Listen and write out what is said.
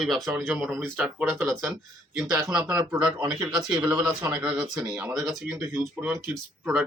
ব্যবসা বাণিজ্য মোটামুটি স্টার্ট করে ফেলেছেন, কিন্তু এখন আপনারা প্রোডাক্ট অনেকের কাছে অ্যাভেলেবেল আছে, অনেকের কাছে নেই। আমাদের কাছে কিন্তু হিউজ পরিমাণ কিডস প্রোডাক্ট।